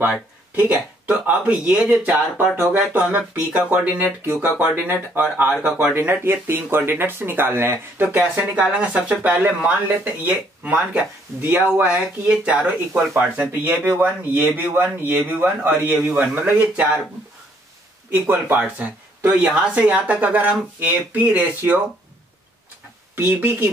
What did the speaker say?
Part, ठीक है। तो अब ये जो चार पार्ट हो गए तो हमें P का कोऑर्डिनेट, Q का कोऑर्डिनेट और R का कोऑर्डिनेट, ये तीन कोऑर्डिनेट्स निकालने हैं। तो कैसे निकालेंगे, सबसे पहले मान लेते हैं, ये मान क्या दिया हुआ है कि ये चारों इक्वल पार्ट्स हैं, तो ये भी 1, ये भी 1, ये भी 1 और ये भी 1, मतलब ये चार इक्वल पार्ट्स हैं। तो यहां से यहां तक अगर हम AP ratio PB की